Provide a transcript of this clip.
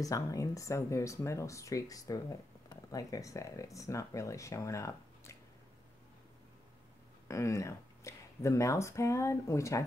Design, so there's metal streaks through it. But like I said, it's not really showing up. No. The mouse pad, which I